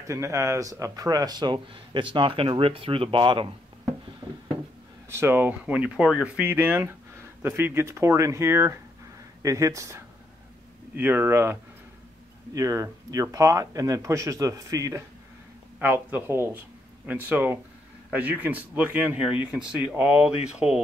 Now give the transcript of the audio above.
Acting as a press, so it's not going to rip through the bottom. So when you pour your feed in, the feed gets poured in here, it hits your pot and then pushes the feed out the holes. And so as you can look in here, you can see all these holes.